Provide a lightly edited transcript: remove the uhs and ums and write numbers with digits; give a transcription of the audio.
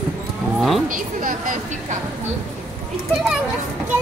No. Miejsce dla elfika.